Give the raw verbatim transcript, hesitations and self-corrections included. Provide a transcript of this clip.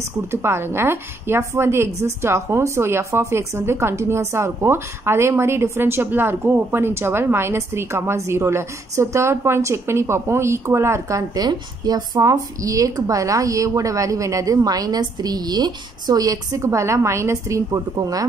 கொடுத்து பாருங்க. எஃப் வந்து எக்ஸிஸ்ட் ஆகும். So F of X வந்து கண்டினியூஸாக இருக்கும். அதே மாதிரி டிஃப்ரென்ஷியபிளாக இருக்கும் open interval minus three comma ஜீரோவில். So third point check பண்ணி பார்ப்போம் ஈக்குவலாக இருக்கான்ட்டு. எஃப் ஆஃப் ஏக்கு பதிலாக ஏவோட வேல்யூ என்னது? மைனஸ் த்ரீ ஏ. ஸோ எக்ஸுக்கு பதிலாக மைனஸ் த்ரீன்னு போட்டுக்கோங்க.